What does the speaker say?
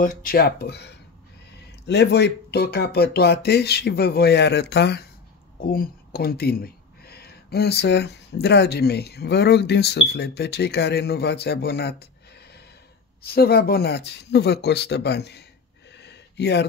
Ceapă. Le voi toca pe toate și vă voi arăta cum continui. Însă, dragii mei, vă rog din suflet pe cei care nu v-ați abonat să vă abonați, nu vă costă bani. Iar